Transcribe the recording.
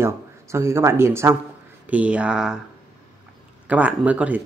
Sau khi các bạn điền xong thì các bạn mới có thể.